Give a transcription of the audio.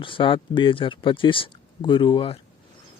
7/2025, ગુરુવાર.